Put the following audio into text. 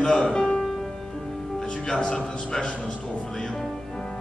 Know that you got something special in store for them.